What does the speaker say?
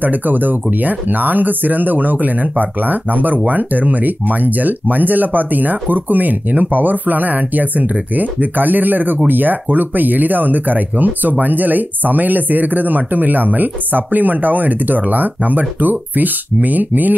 தடுக்க உதவக்கூடிய 4 சிறந்த உணவுகள் என்னன்னு பார்க்கலாம். நம்பர் 1 டர்மரிக், மஞ்சள். மஞ்சள்ல பாத்தீங்கன்னா குர்குமின் என்னும் பவர்ஃபுல்லான ஆன்டி ஆக்சிடென்ட் இருக்கு. இது கல்லீரல இருக்கக்கூடிய கொழுப்பை எளிதா வந்து கரைக்கும். சோ மஞ்சளை சமையல்ல சேர்க்கிறது மட்டும் இல்லாமல் சப்ளிமெண்டாவும் எடுத்துட்டு வரலாம். நம்பர் 2 ஃபிஷ், மீன். மீன்ல